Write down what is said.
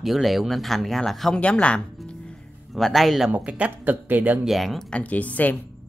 Dữ liệu nên thành ra là không dám làm. Và đây là một cái cách cực kỳ đơn giản, anh chị xem.